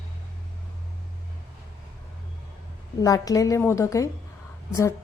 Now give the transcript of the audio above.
लाटलेले मोदकही.